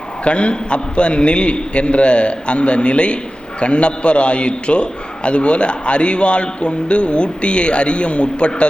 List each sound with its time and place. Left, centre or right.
0.3 s a man's voice: left